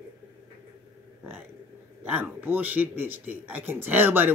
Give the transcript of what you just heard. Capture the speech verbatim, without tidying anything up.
Right. I'm a bullshit bitch dick. I can tell by the